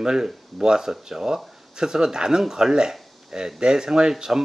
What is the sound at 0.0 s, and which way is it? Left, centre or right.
Speech, right.